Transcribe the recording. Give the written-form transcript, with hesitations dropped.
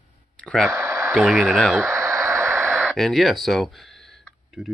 crap going in and out. And yeah, so.